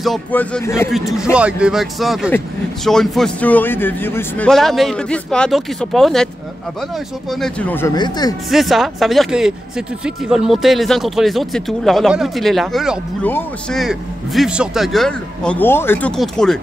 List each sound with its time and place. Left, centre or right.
0.0 s speech: centre
7.2 s speech: centre
8.5 s speech: centre